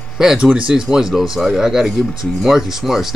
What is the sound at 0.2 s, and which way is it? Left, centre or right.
Speech, centre.